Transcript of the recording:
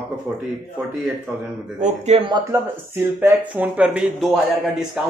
आपको 48,000 में दे देंगे। ओके, मतलब seal pack phone पर भी 2000 का डिस्काउंट।